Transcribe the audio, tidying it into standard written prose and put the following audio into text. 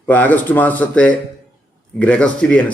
ഇപ്പോൾ ആഗസ്റ്റ് മാസത്തെ ഗ്രഹസ്ഥിതി.